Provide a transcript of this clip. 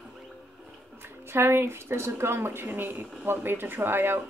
Tell me if there's a gum which you want me to try out.